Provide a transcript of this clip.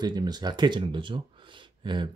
되면서 약해지는 거죠. 예.